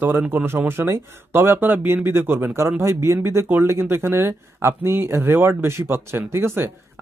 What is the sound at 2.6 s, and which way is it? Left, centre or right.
Speech, right.